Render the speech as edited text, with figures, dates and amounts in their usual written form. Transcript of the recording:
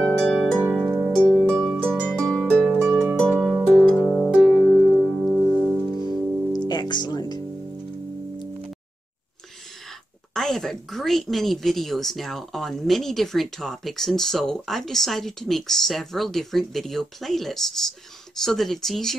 Excellent. I have a great many videos now on many different topics, and so I've decided to make several different video playlists so that it's easier.